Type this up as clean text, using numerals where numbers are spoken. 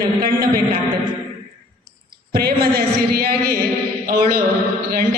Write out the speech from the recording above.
ಕಣ್ಣು ಬೇಕಾಗ್ತದೆ. ಪ್ರೇಮದ ಸಿರಿಯಾಗಿ ಅವಳು ಗಂಡ.